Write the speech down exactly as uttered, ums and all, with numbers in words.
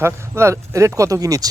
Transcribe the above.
দাদা, রেট কত কি নিচ্ছে?